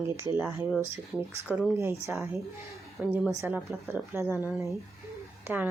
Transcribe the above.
घेतलेला आहे. व्यवस्थित मिक्स करून घ्यायचा आहे, म्हणजे मसाला आपला करपला जाणार नाही. त्यानंतर.